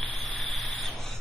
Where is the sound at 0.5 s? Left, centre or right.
Centre.